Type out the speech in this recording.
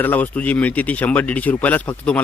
वस्तू जी मिळते ती 100-150 रुपयालाच फक्त तुम्हाला.